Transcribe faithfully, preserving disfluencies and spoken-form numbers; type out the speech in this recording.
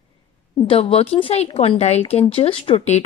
The working side condyle can just rotate.